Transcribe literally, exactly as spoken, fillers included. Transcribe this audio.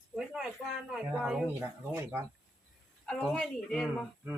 โอ้ยหน่อยกว่าหน่อยกว่า เอาลงนี่ละลงนี่ก่อน เอาลงไว้นี่เด่นบ่ อืม